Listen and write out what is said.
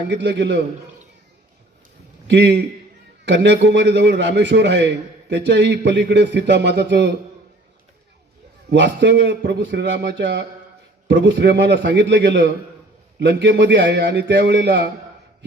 सांगितलं गेलं की कन्याकुमारीजवळ रामेश्वर आहे, त्याच्याही पलीकडे सीता माताचं वास्तव्य प्रभू श्रीरामाला सांगितलं गेलं लंकेमध्ये आहे. आणि त्यावेळेला.